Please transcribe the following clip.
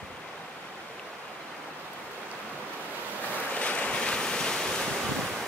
(no speech)